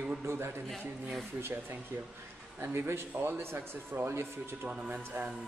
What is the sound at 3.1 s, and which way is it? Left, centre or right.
Speech, right.